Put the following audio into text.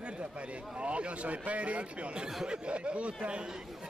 Peric. Yo soy Peric, me gusta.